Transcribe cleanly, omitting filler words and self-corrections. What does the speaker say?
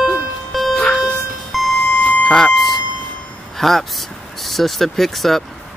Hops. Hops. Sister picks up.